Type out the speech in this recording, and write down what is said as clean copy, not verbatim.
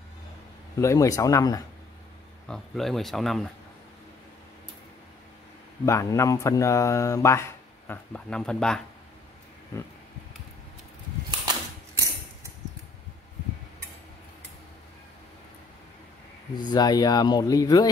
Lưỡi 16 năm này. Lưỡi 16 năm này. Bản 5 phân 3, bản 5 phân 3. Dày 1,5 ly.